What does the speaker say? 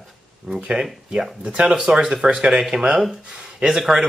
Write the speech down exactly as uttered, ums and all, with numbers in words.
Okay, yeah. The Ten of Swords, the first card that came out, is a card of